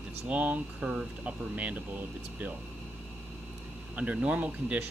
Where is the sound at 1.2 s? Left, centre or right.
Right.